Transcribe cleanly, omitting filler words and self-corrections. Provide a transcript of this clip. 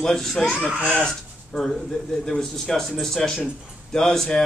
Legislation that passed, or that was discussed in this session, does have.